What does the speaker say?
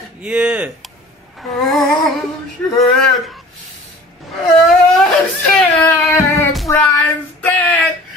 Yeah. Oh, shit. Oh, shit. Brian's dead.